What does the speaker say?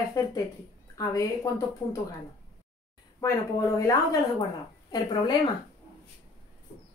Hacer Tetris, a ver cuántos puntos gano. Bueno, pues los helados ya los he guardado. El problema,